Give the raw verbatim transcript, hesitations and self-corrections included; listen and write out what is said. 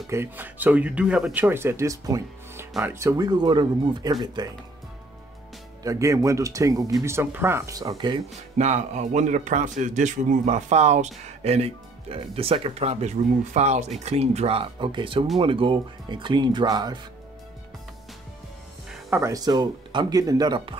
Okay, so you do have a choice at this point. All right, so we can go to remove everything. Again, Windows ten will give you some prompts, okay? Now, uh, one of the prompts is just remove my files, and it, uh, the second prompt is remove files and clean drive. Okay, so we wanna go and clean drive. All right, so I'm getting another prompt.